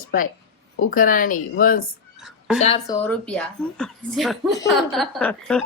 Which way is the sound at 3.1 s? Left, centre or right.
Centre.